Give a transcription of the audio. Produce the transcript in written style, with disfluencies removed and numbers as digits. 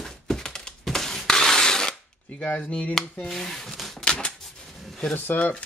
If you guys need anything, hit us up.